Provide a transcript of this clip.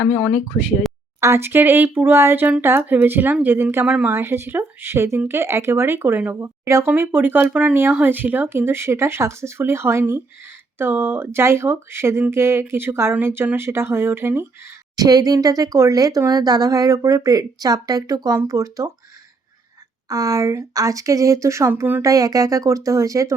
আমি অনেক খুশি হয়েছি। আজকের এই পুরো আয়োজনটা ভেবেছিলাম যেদিনকে আমার মা এসেছিলো সেদিনকে একেবারেই করে নেবো, এরকমই পরিকল্পনা নেওয়া হয়েছিল, কিন্তু সেটা সাকসেসফুলি হয়নি। তো যাই হোক, সেদিনকে কিছু কারণের জন্য সেটা হয়ে ওঠেনি। সেই দিনটাতে করলে তোমাদের দাদাভাইয়ের ওপরে চাপটা একটু কম পড়তো। আর আজকে যেহেতু সম্পূর্ণটাই একা একা করতে হয়েছে, তো।